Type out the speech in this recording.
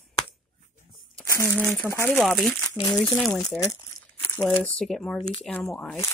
And then from Hobby Lobby, main reason I went there was to get more of these animal eyes.